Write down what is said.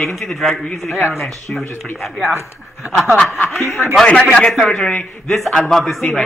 You can see the drag. You can see the cameraman's shoe, which is pretty epic. Yeah. He forgets. Oh, he forgets that we're turning. This, I love this scene right.